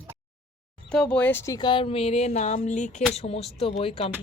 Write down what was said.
তো বইয়ের স্টিকার মেরে নাম লিখে সমস্ত বই কমপ্লিট।